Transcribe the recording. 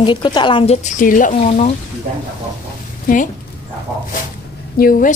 Anggitku tak lanjut sedilok ngono. Enggak apa-apa. Eh? Enggak apa-apa. Ya wes.